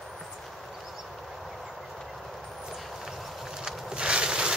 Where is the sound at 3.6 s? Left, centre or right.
Right.